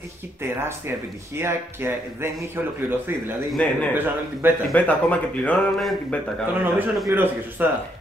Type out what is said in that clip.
Έχει τεράστια επιτυχία και δεν είχε ολοκληρωθεί. Δηλαδή παίζαν όλοι την beta. Την beta ακόμα και πληρώνανε, την beta Τώρα νομίζω ολοκληρώθηκε, σωστά;